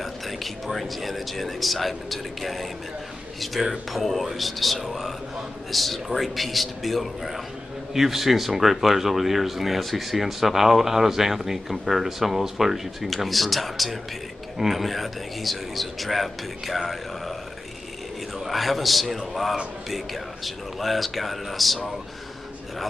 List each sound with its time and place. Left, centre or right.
0.0 s speech: centre
18.4 s speech: centre